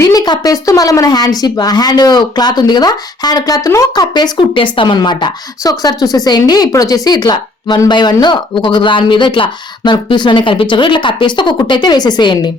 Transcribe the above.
దీన్ని కప్పేస్తూ మళ్ళీ మన హ్యాండ్ క్లాత్ ఉంది కదా, హ్యాండ్ క్లాత్ ను కప్పేసి కుట్టేస్తాం అనమాట. సో ఒకసారి చూసేసేయండి. ఇప్పుడు వచ్చేసి ఇట్లా 1 by 1 ఒక్కొక్క దాని మీద ఇట్లా మనకు పీసులోనే కనిపించకుండా ఇట్లా కప్పేస్తూ ఒక కుట్టు అయితే వేసేసేయండి.